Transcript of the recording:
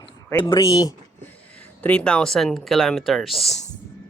Every 3,000 kilometers.